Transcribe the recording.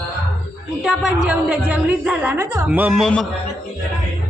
कुठं पण जेवून दे, जेवलीच झाला ना तो. मग मग मग.